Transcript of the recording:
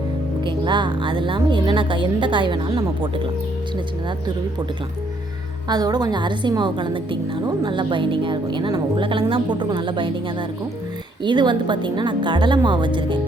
ஓகேங்களா? அது இல்லாமல் என்னென்ன காய், எந்த காய் வேணாலும் நம்ம போட்டுக்கலாம். சின்ன சின்னதாக துருவி போட்டுக்கலாம். அதோட கொஞ்சம் அரிசி மாவு கலந்துக்கிட்டிங்கனாலும் நல்லா பைண்டிங்காக இருக்கும். ஏன்னா நம்ம உருளைக்கிழங்கு தான் போட்டிருக்கோம், நல்லா பைண்டிங்காக தான் இருக்கும். இது வந்து பார்த்திங்கன்னா நான் கடலை மாவு வச்சுருக்கேன்.